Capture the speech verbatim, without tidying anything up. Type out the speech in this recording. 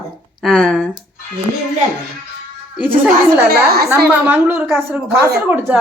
ಹಾ. ಇಲ್ಲಿ ಇಲ್ಲ ಅಲ್ಲ. ಈಚೆ ಸೈಡ್ ಇಲ್ಲ ಅಲ್ಲ, ನಮ್ಮ ಮಂಗಳೂರು, ಕಾಸರಗೋಡು ಕಾಸರಗೋಡು.